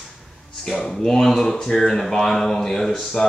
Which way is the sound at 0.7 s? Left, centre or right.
Centre.